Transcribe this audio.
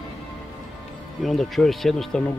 I onda čovjek se jednostavno